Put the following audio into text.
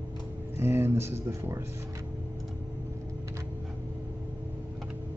And this is the fourth.